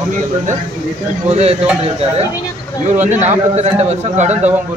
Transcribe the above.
சுவாமிகள் வந்து இப்போது தோன்றியிருக்காரு. இவர் வந்து 42 வருஷம் கடும் தவம்.